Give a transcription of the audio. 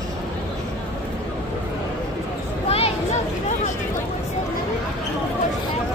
Wait, look, you know how